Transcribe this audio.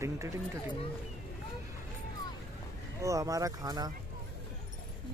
टिंग टिंग टिंग। वो हमारा खाना।